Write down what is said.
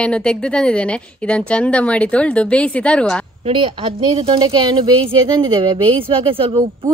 ತೆಗೆದು ತಂದಿದ್ದೇನೆ. ಇದನ್ನು ಚಂದ ಮಾಡಿ ತೊಳೆದು ಬೇಯಿಸಿ ತರುವ. ನೋಡಿ, 15 ತೊಂಡೆಕಾಯಿಯನ್ನು ಬೇಯಿಸಿ ತಂದಿದ್ದೇವೆ. ಬೇಯಿಸುವಾಗ ಸ್ವಲ್ಪ ಉಪ್ಪು.